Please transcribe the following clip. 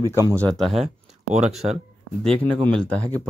भी कम हो जाता है और अक्सर देखने को मिलता है कि।